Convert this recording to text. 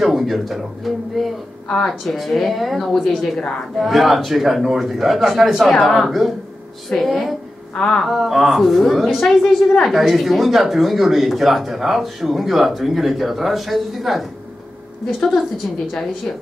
Unghiuri, te rog? Din B, A, C, 90 de grade. B, A, C, care 90 de grade, la care se adaugă F, A, F, e 60 de grade. Care este unghiul triunghiului echilateral și unghiul triunghiului echilateral 60 de grade. Deci tot 150 are și el.